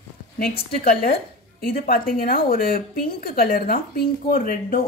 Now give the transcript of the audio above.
Next colour இது பார்த்தீங்கன்னா ஒரு பிங்க் கலர் தான். பிங்க்கும் ரெட்டும்.